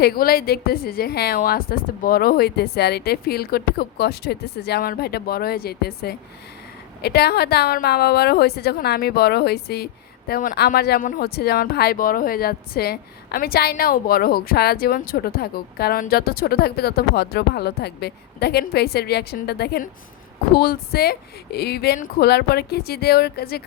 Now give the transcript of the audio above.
সেগুলাই দেখতেছি যে হ্যাঁ, ও আস্তে আস্তে বড় হইতেছে। আর এটাই ফিল করতে খুব কষ্ট হইতেছে যে আমার ভাইটা বড় হয়ে যাইতেছে। এটা হয়তো আমার মা বাবারও হয়েছে যখন আমি বড় হয়েছি, তেমন আমার যেমন হচ্ছে যে আমার ভাই বড় হয়ে যাচ্ছে। আমি চাই না ও বড় হোক, সারা জীবন ছোট থাকুক, কারণ যত ছোট থাকবে তত ভদ্র ভালো থাকবে। দেখেন ফেসের রিয়াকশনটা দেখেন, খুলছে, ইভেন খোলার পরে কেচি দিয়ে ওর কাছে।